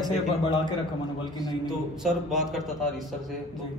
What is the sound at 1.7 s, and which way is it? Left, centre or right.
A man's voice, centre.